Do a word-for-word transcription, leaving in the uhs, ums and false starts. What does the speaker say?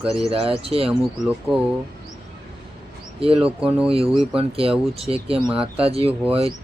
કરી રહ્યા છે અમુક લોકો. એ લોકોનું એવું પણ કહેવું છે કે માતાજી હોય.